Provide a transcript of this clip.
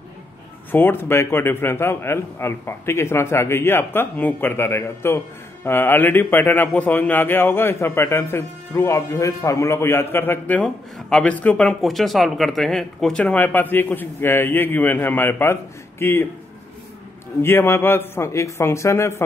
Fourth backward difference of L alpha, ठीक है। इस तरह से आगे ये आपका मूव करता रहेगा। तो ऑलरेडी पैटर्न आपको समझ में आ गया होगा। इस पैटर्न से थ्रू आप जो है इस फार्मूला को याद कर सकते हो। अब इसके ऊपर हम क्वेश्चन सॉल्व करते हैं। क्वेश्चन हमारे पास ये कुछ ये गिवन है हमारे पास कि ये हमारे पास एक फंक्शन है।